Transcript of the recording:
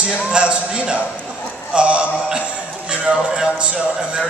In Pasadena, you know, and there.